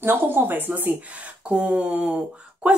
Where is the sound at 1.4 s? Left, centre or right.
Centre.